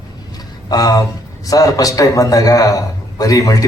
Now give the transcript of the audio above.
Sir first time ಬಂದಾಗ ಬರೀ multi.